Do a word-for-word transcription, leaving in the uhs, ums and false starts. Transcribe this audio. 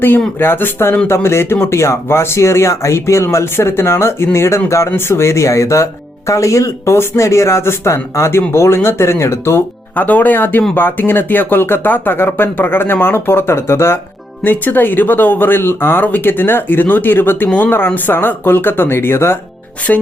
യും രാജസ്ഥാനും തമ്മിൽ ഏറ്റുമുട്ടിയ വാശിയേറിയ I P L മത്സരത്തിനാണ് ഇന്ന് ഈഡൻ ഗാർഡൻസ് വേദിയായത്. കളിയിൽ ടോസ് നേടിയ രാജസ്ഥാൻ ആദ്യം ബോളിംഗ് തിരഞ്ഞെടുത്തു. അതോടെ ആദ്യം ബാറ്റിംഗിനെത്തിയ കൊൽക്കത്ത തകർപ്പൻ പ്രകടനമാണ് പുറത്തെടുത്തത്. നിശ്ചിത ഇരുപത് ഓവറിൽ ആറ് വിക്കറ്റിന് ഇരുന്നൂറ്റി ഇരുപത്തിമൂന്ന് റൺസാണ് കൊൽക്കത്ത നേടിയത്.